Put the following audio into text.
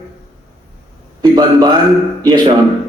Tibanban, Yes, Your Honor.